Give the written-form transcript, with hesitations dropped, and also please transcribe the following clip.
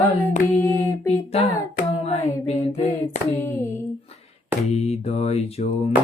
দিয়ে পিতা তোমায় বেঁধেছি। হৃদয় জমি।